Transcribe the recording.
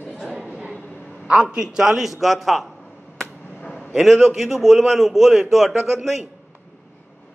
આખી 40 ગાથા. એને તો કીધું બોલવાનું, બોલે તો અટક જ નહીં.